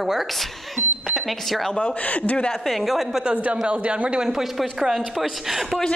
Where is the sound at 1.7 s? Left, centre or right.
Left.